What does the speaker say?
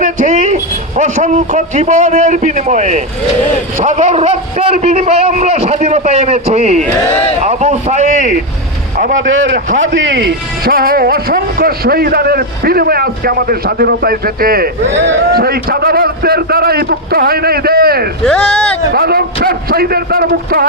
এনেছি অসংখ্য জীবনের বিনিময়ে, সাগর রক্তের বিনিময়ে আমরা স্বাধীনতা এনেছি। আবু সাইদ, আমাদের হাদি সহ অসংখ্য শহীদানের বিনিময়ে আজকে আমাদের স্বাধীনতা এসেছে। সেই চাঁদাবাজদের দ্বারাই মুক্ত হয় নাই দেশ, মাদক ব্যবসায়ীদের দ্বারা মুক্ত হয়।